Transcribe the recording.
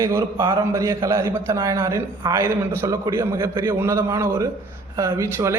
இது ஒரு பாரம்பரிய கலை. அதிபத்த நாயனாரின் ஆயுதம் என்று சொல்லக்கூடிய மிகப்பெரிய உன்னதமான ஒரு வீச்சு வலை.